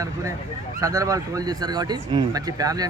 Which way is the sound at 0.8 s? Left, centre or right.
Centre.